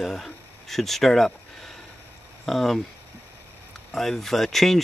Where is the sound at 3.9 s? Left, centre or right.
Centre.